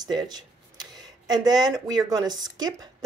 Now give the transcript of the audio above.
Stitch. And then we are going to skip